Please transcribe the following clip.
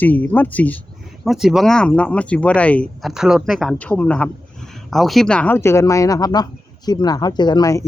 สิบ่งามเนาะ มันสิบ่ได้อรรถรสในการชมนะครับ เอาคลิปหน้าเฮาเจอกันใหม่นะครับเนาะ คลิปหน้าเฮาเจอกันใหม่